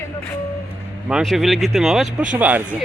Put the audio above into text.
Mam się wylegitymować? Proszę bardzo.